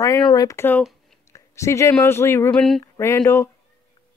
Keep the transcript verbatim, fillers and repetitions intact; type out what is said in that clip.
Ryan Ripko, C J Mosley, Ruben Randall.